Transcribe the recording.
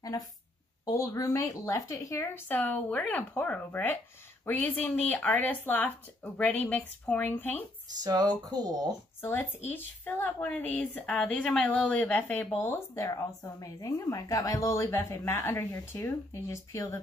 And a old roommate left it here, so we're gonna pour over it. We're using the Artist Loft Ready Mix Pouring Paints. So cool. So let's each fill up one of these. These are my Lolivefe bowls. They're also amazing. I got my Lolivefe mat under here too. You just peel the